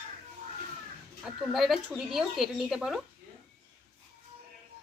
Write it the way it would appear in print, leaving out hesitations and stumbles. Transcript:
আর তোমরা এটা ছুরি দিয়েও কেটে নিতে পারো।